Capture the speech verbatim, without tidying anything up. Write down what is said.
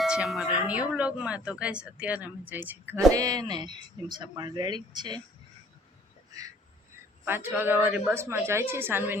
છે અમારા ન્યૂ વ્લોગમાં. તો ગાઈસ, અત્યારે અમે જાય છે ઘરે ને રીમસા પણ રેડી જ છે. પાંચ વાગ્યાવાળી બસમાં જાય છે સાનવી.